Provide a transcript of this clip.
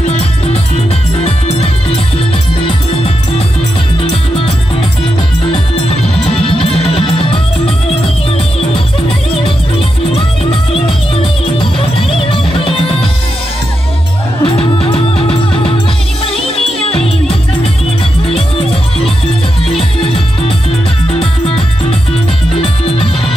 (no speech)